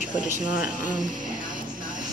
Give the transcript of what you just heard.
But it's not.